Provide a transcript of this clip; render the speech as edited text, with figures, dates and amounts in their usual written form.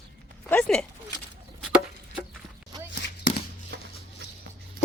બસ ને.